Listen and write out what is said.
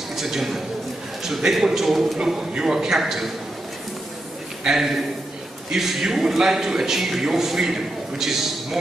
It's a Jannah. So they were told, look, you are captive, and if you would like to achieve your freedom, which is more